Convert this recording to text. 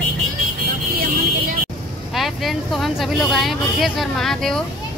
Hi friends, तो हम सभी लोग आए हैं बुद्धेश्वर महादेव।